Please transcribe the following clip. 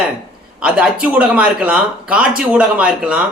அது அச்சு ஊடகமா இருக்கலாம், காட்சி ஊடகமா இருக்கலாம்.